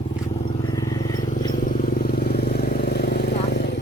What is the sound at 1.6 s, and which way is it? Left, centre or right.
Vehicle, left.